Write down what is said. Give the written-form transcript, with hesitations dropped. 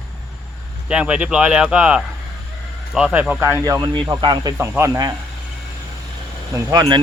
แจ้งไปเรียบร้อยแล้วก็ รอใส่เพลากลางอย่างเดียวมันมีเพลากลางเป็นสองท่อนนะฮะ หนึ่งท่อนนะ